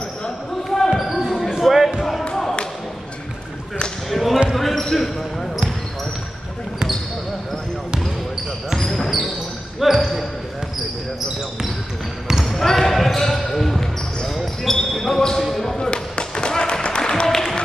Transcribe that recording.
Switch.